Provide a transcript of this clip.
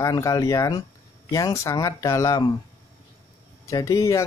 Kalian yang sangat dalam. Jadi yang